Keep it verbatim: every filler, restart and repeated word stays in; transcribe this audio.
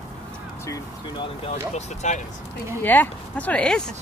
Two, two Northern girls plus the Titans. Yeah, that's what it is.